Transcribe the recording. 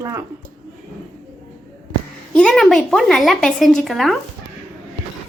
இதை நம்ம இப்போ நல்லா பிசைஞ்சிக்கலாம்.